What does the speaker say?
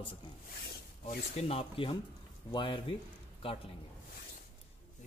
सकें। और इसके नाप की हम वायर भी काट लेंगे।